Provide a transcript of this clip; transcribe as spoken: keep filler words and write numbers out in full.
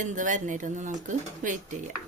എന്ത് വരണേറ്റൊന്ന് നമുക്ക് വെയിറ്റ് ചെയ്യാം.